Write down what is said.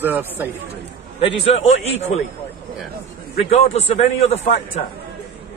Deserve safety. They deserve, or equally, regardless of any other factor.